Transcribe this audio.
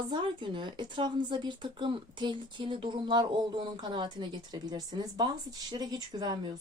Pazar günü etrafınızda bir takım tehlikeli durumlar olduğunun kanaatine getirebilirsiniz. Bazı kişilere hiç güvenmiyorsunuz.